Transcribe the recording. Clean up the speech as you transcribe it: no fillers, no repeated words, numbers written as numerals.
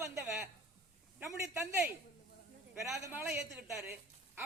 வந்தவ நம்முடைய தந்தை பெறாத மகளை ஏத்துக்கிட்டாரு.